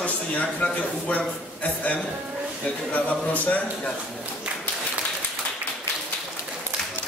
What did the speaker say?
Olsztyniak, Radio UWM FM. Wielkie brawa, proszę.